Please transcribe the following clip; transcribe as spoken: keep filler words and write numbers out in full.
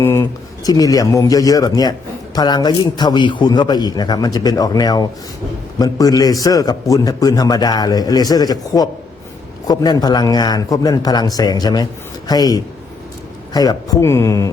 ที่มีเหลี่ยมมุมเยอะๆแบบเนี้ยพลังก็ยิ่งทวีคูณเข้าไปอีกนะครับ มันจะเป็นออกแนว มันปืนเลเซอร์กับปืนปืนธรรมดาเลยเลเซอร์ก็จะควบ ควบแน่นพลังงาน ควบแน่นพลังแสงใช่ไหมให้ ให้แบบพุ่ง